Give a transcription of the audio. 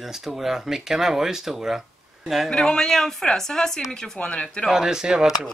Den stora mickarna var ju stora. Nej, Men det om man jämför, så här ser mikrofonen ut idag. Ja, det ser vad tråkigt.